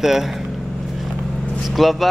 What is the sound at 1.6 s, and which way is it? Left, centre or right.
Speech, centre.